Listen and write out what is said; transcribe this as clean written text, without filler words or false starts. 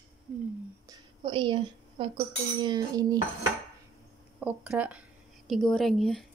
Oh iya, aku punya ini okra digoreng ya.